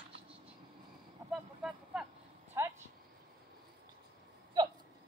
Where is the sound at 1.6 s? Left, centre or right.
Centre.